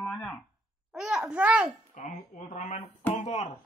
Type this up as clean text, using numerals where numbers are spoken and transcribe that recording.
Namanya. Iya, Mai. Kamu Ultraman kompor.